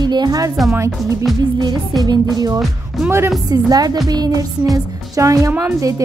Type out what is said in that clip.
Her zamanki gibi bizleri sevindiriyor. Umarım sizler de beğenirsiniz. Can Yaman Dede.